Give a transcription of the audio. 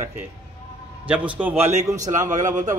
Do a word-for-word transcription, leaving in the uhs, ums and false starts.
रखे। जब उसको वालेकुम सलाम अगला बोलता है।